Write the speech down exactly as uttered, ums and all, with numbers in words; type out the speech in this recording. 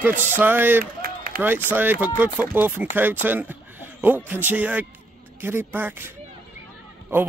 Good save. Great save, but good football from Coton. Oh, can she uh, get it back? Oh,